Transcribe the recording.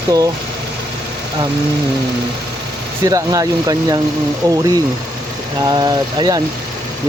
Ko, sira nga yung kanyang O-ring. At ayan,